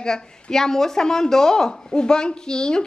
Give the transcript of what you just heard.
E a moça mandou o banquinho.